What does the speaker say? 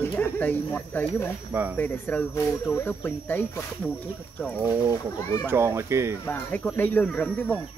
អាតីមាត់តីបង ពេលដែលស្រូវហូរចូលទៅពេញតីគាត់ក្បូចអីគាត់ចង អូគាត់ក្បូចចងឲ្យគេ បាទហើយគាត់ដេកលើរឹងទេបង។